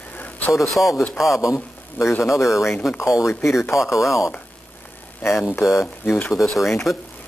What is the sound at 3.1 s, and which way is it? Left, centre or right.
Speech, left.